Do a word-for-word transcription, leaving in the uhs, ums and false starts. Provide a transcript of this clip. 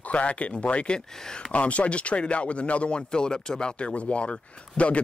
crack it and break it. Um, so I just trade it out with another one, fill it up to about there with water. They'll get